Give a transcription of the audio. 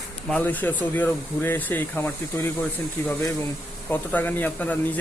Malaysia, Saudi আরব ঘুরে এসে এই খামারটি তৈরি করেছেন কিভাবে এবং কত টাকা নিয়ে আপনারা নিজে।